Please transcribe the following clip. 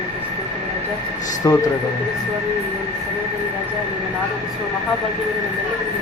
ಸ್ತೋತ್ರ ರಾಜ. ಸ್ತೋತ್ರಗಳು. ಸ್ವಾಮಿ, ಈ ಒಂದು ಸಮಯದಲ್ಲಿ ರಾಜ, ನಿಮ್ಮನ್ನು ಆರಾಧಿಸುವ ಮಹಾಭಾಗ್ಯವನ್ನು ನಮ್ಮೆಲ್ಲರಿಗೂ.